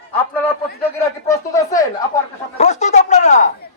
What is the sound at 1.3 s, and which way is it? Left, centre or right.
Speech, centre.